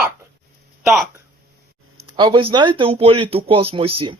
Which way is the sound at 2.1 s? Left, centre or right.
Centre.